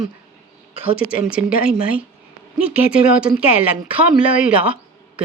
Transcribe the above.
เขาจะจำฉันได้ไหม นี่แกจะรอจนแก่หลังค่อมเลยเหรอ?